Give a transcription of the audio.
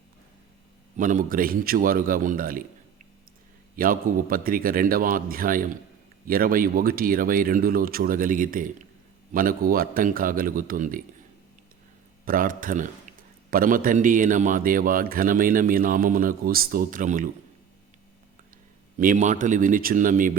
మనము గ్రహించువారుగా ఉండాలి. యాకోబు పత్రిక 2వ అధ్యాయం 21, 22లో చూడగలిగితే మనకు అర్థం కాగలుగుతుంది. ప్రార్థన. పరమతండ్రి అయిన మా దేవ, ఘనమైన మీ నామమునకు స్తోత్రములు. మీ మాటలు వినుచున్న మీ